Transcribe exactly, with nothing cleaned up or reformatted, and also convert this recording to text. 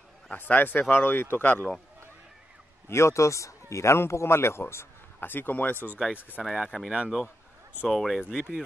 hasta este faro y tocarlo. Y otros irán un poco más lejos, así como esos guys que están allá caminando sobre Slippery.